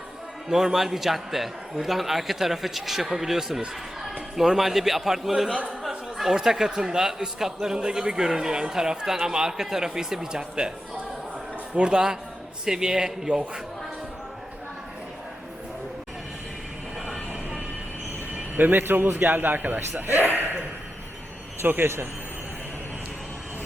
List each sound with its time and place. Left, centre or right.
0.4 s a man's voice: centre
11.7 s speech: centre
18.3 s a man's voice: right
21.6 s a man's voice: right